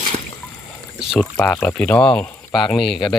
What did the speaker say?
สุดปากแล้วพี่น้อง ปากนี่ก็ได้